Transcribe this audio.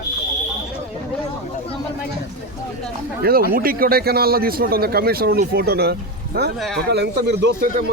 ఏదో ఊటీ కొడైకెనాల్లో తీసుకుంటుంది కమిషనర్ నువ్వు ఫోటోనా? ఒకవేళ ఎంత మీరు దోస్తు అయితే.